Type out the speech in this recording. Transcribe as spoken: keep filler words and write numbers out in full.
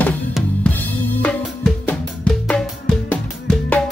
(no speech)